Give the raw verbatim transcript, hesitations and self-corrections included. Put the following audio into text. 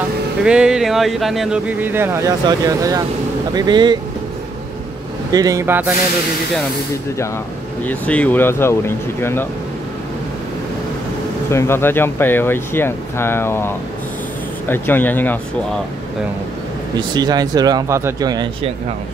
B B 一零二一单电柱 B B 电厂加十二节车厢，啊 B B 一零一八单电柱 B B 电厂 B B 自讲啊，以四一五六侧五零七圈的，出发车将北回线开往，哎，将沿线港苏二，对，以四一三一次让发车将沿线港。